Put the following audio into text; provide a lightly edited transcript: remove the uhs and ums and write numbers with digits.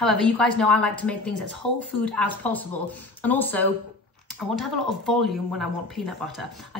However, you guys know I like to make things as whole food as possible. And also, I want to have a lot of volume when I want peanut butter. I